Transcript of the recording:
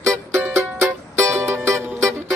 So.